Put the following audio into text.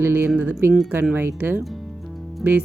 Lily இருந்தது, pink and white.